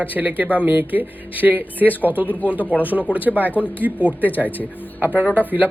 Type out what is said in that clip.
ছেলেকে বা মেয়েকে সে শেষ কতদূর পর্যন্ত পড়াশোনা করেছে বা এখন কি পড়তে চাইছে, আপনারা ওটা ফিল আপ।